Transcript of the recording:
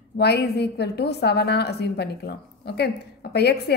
Y is equal to 7ஆக assume பண்ணிக்கலாம். Okay, அப்போ X.